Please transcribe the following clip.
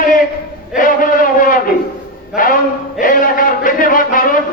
এই অপরাধী, কারণ এই এলাকার বেশিরভাগ মানুষ।